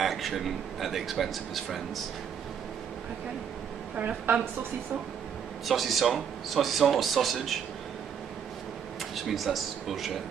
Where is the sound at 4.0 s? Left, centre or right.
Right.